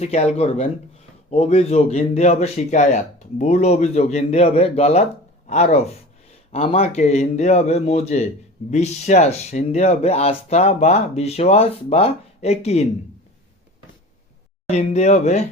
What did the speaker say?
খেয়াল করবেন। অভিযোগ হিন্দি হবে শিকায়াত। ভুল অভিযোগ হিন্দি হবে গলত আরফ। আমাকে হিন্দি হবে মোজে। বিশ্বাস হিন্দি হবে আস্থা বা বিশ্বাস বা একিন। হিন্দি হবে।